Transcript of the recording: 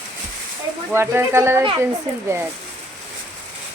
Water কালারের pencil bag.